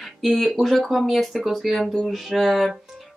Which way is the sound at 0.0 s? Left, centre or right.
Centre.